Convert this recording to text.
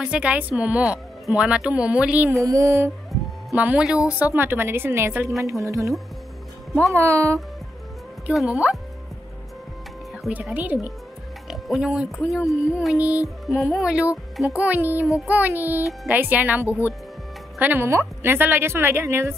হৈছে গাইজ ম'ম'। মই মাতো মমলি, ম'ম', মামুলু, চব মাতো মানে। দিছে নেজডাল কিমান ধুনু ধুনু। ম'ম', কি হ'ল ম'ম'? শুই থাকা দেই তুমি। ম'মলু, মুকনি মুকনি। গাইজ, ইয়াৰ নাম বহুত হয় ন ম'ম'? নেজডাল লাই দিয়াচোন, লাই দিয়া নেজ।